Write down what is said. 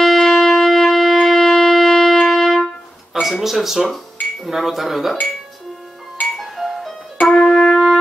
Hacemos el sol, una nota redonda.